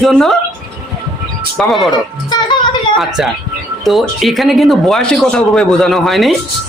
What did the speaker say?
জন্য বাবা বড়। আচ্ছা, তো এখানে কিন্তু বয়সের কথা ওভাবে বোঝানো হয়নি।